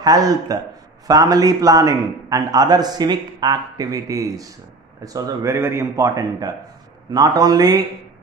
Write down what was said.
Health, family planning and other civic activities. It's also very, very important. Not only